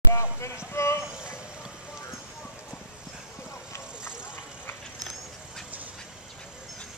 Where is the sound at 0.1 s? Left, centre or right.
Left.